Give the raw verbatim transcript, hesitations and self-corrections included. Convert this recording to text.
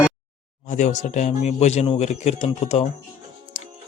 महादेवासाठी आम्ही भजन वगैरे कीर्तन ठेवतो.